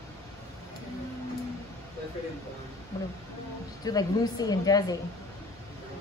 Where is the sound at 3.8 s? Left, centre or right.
Centre.